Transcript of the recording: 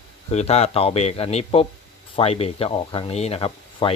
คือถ้าต่อเบรกอันนี้ปุ๊บไฟเบรกจะออกทางนี้นะครับ ไฟ